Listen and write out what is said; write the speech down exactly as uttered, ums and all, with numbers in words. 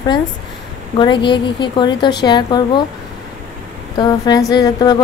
Friends, ঘরে গিয়ে কী কী করি তো শেয়ার করব। তো ফ্রেন্ডস, দেখতে পাবো।